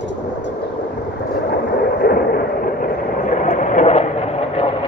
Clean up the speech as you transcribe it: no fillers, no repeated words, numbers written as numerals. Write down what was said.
(no speech)